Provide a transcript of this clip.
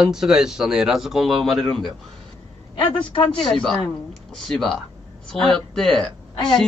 勘違いしたね、ラジコンが生まれるんだよ。いや、私勘違いしないもん。芝。そうやって、あ、いや。